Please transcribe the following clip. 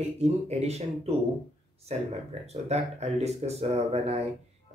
In addition to cell membrane. So that I'll discuss when I